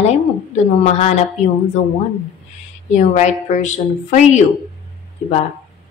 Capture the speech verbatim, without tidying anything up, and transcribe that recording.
Malay mo, doon mo mahanap yung the one, yung right person for you. Diba?